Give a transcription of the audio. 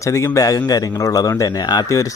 കുറച്ചധികം ബാഗും കാര്യങ്ങളും ഉള്ളതുകൊണ്ട് തന്നെ ആദ്യം ഒരു